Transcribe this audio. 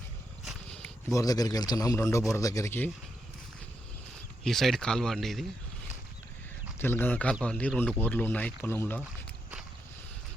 Bore దగ్గరికి వెళ్తున్నాం, రెండో బోర్ దగ్గరికి. ఈ సైడ్ కాలువ అండి, ఇది తెలంగాణ కాలువ అండి. రెండు బోర్లు ఉన్నాయి పొలంలో.